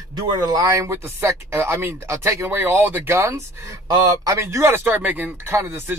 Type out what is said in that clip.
Do it align with the taking away all the guns. I mean, you got to start making kind of decisions.